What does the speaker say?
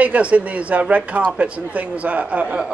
Vegas in these red carpets and things are